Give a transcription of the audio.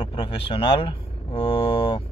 Profesional.